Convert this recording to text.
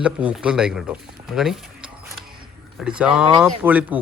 നല്ല പൂക്കളുണ്ടായിരിക്കണം കേട്ടോ. നോക്കണി, അടിച്ചാപ്പൊളി.